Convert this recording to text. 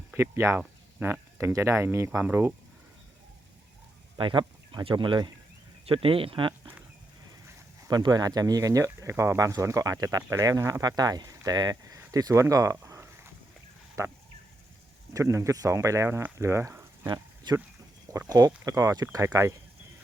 คลิปยาวนะถึงจะได้มีความรู้ ไปครับมาชมกันเลย ชุดนี้นะฮะ เพื่อนๆอาจจะมีกันเยอะแล้วก็บางสวนก็อาจจะตัดไปแล้วนะฮะภาคใต้ แต่ที่สวนก็ ตัด ชุด1ชุด2ไปแล้วนะฮะเหลือนะชุดขวดโค้กแล้วก็ชุดไข่ไก่